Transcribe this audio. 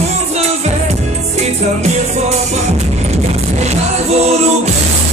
Unsere Welt zieht an mir vorbei. Ganz egal, wo du bist.